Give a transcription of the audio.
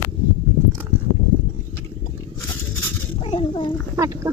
పట్టుకో.